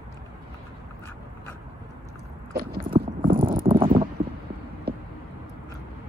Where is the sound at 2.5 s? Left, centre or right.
Right.